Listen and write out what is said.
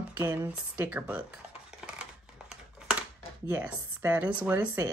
Pumpkin sticker book. Yes, that is what it says.